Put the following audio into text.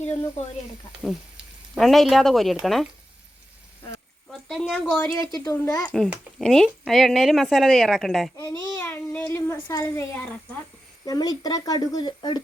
ഇതൊന്ന് കോരിയെടുക്കാം. എണ്ണ ഇല്ലാതെ കോരിയെടുക്കണേ. മൊത്തം ഞാൻ കോരി വെച്ചിട്ടുണ്ട്. ഇനി ആ എണ്ണയിൽ മസാല തയ്യാറാക്കണ്ടേ? ഇനി എണ്ണയിൽ മസാല തയ്യാറാക്കാം. നമ്മൾ ഇത്ര കടുക്.